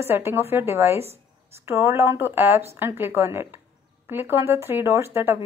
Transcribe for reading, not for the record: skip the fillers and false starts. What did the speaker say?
Setting of your device, scroll down to apps and click on it. Click on the three dots that appear.